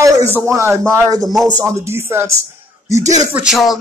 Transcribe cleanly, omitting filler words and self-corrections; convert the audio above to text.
Is the one I admire the most on the defense. You did it for Chung.